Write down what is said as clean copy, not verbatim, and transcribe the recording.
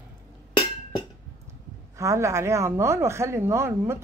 هعلق عليها على النار واخلي النار.